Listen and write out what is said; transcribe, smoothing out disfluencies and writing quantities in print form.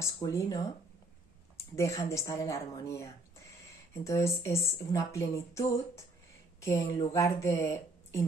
Masculino dejan de estar en armonía. Entonces es una plenitud que en lugar de